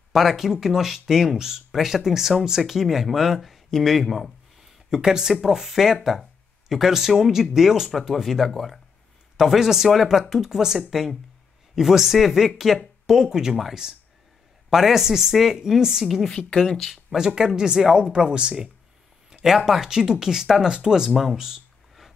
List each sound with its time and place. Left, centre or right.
0.1 s speech: centre
4.9 s speech: centre
16.3 s speech: centre
16.9 s speech: centre
17.6 s speech: centre
19.4 s speech: centre